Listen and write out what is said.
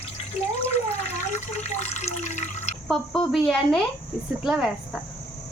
పప్పు బియ్యాన్ని ఇసుకలో వేస్తా.